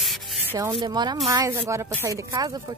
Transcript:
Então demora mais agora pra sair de casa, porque